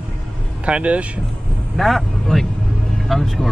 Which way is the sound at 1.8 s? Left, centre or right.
Centre.